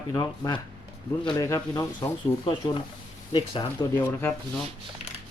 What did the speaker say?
พี่น้องมาลุ้นกันเลยครับพี่น้องสองสูตรก็ชนเลข3ตัวเดียวนะครับพี่น้อง